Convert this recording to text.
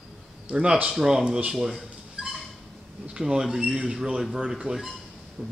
They're not strong this way. This can only be used really vertically for